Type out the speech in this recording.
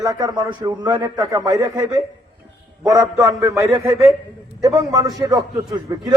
এলাকার মানুষের উন্নয়নের টাকা মাইরা খাইবে, বরাদ্দ আনবে মাইরা খাইবে এবং মানুষের রক্ত চুষবে। কি?